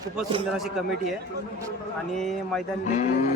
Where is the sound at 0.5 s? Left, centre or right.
Centre.